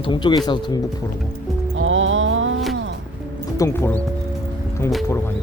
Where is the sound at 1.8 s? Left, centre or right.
Right.